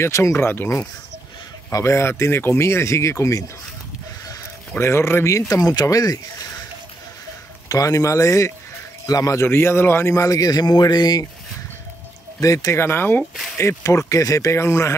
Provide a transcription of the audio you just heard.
A echar un rato, ¿no? La oveja tiene comida y sigue comiendo. Por eso revientan muchas veces. Estos animales, la mayoría de los animales que se mueren de este ganado es porque se pegan unas.